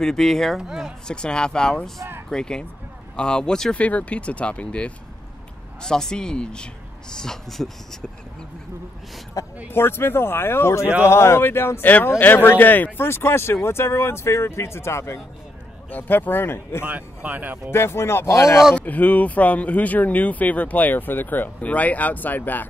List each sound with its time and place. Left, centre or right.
0.0 s speech: centre
0.6 s speech: centre
1.0 s speech: centre
9.4 s speech: left
9.7 s speech: left
15.9 s speech: left
16.8 s speech: centre
17.6 s speech: left
18.8 s speech: left